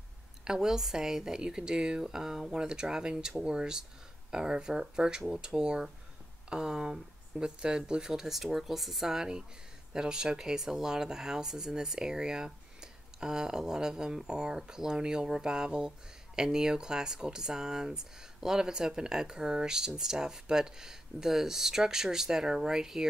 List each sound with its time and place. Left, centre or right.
0.5 s speech: centre